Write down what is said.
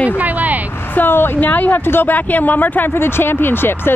With my leg. So now you have to go back in one more time for the championship. So